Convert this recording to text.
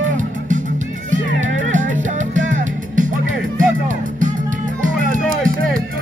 Ok, foto! 1, 2, 3.